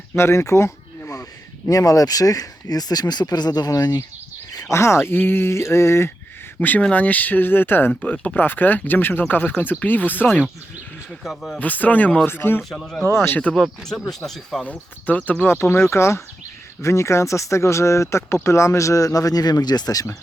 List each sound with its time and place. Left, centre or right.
0.2 s speech: left
1.7 s speech: left
4.5 s speech: left
6.6 s speech: left
8.1 s speech: centre
8.4 s speech: left
11.2 s speech: centre
11.6 s speech: left
12.7 s speech: centre
13.2 s speech: left
13.5 s speech: centre
14.6 s speech: left
15.4 s speech: left